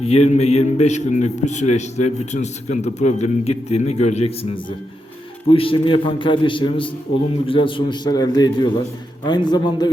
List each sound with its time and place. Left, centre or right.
0.0 s a man's voice: left